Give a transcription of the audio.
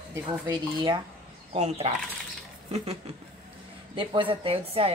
Devolveria com um trapo. Depois até eu disse, ah,